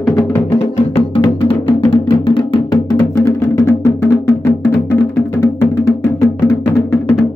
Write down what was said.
(no speech)